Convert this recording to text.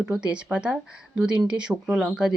দুটো তেজপাতা, 2-3টে শুকনো লঙ্কা।